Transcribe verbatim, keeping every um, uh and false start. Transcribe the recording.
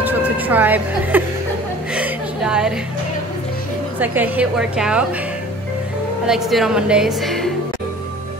To tribe. She died. It's like a HIIT workout. I like to do it on Mondays.